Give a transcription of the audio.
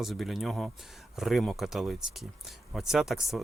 Біля нього римо-католицький. Оця так.